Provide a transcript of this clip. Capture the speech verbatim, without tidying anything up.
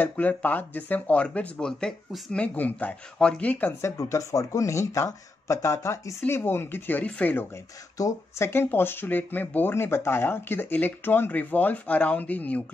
Circular path जिसे हम orbits बोलते हैं उसमें घूमता है। और ये कंसेप्ट रदरफोर्ड को नहीं था पता था, इसलिए वो उनकी थियोरी फेल हो गई। तो सेकेंड पोस्टुलेट में बोर ने बताया कि the electron revolve around the nucleus.